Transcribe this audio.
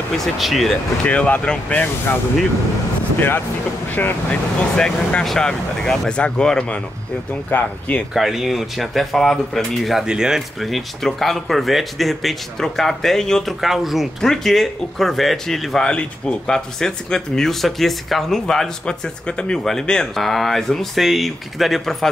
Depois você tira. Porque o ladrão pega o carro do rico, desesperado, fica puxando, aí não consegue arrancar a chave, tá ligado? Mas agora, mano, eu tenho um carro aqui. O Carlinho tinha até falado pra mim já dele antes, pra gente trocar no Corvette e de repente trocar até em outro carro junto. Porque o Corvette, ele vale, tipo, 450 mil, só que esse carro não vale os 450 mil, vale menos. Mas eu não sei o que que daria pra fazer.